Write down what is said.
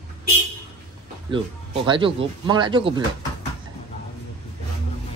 Loh, kok gak cukup? Emang gak cukup, Rek?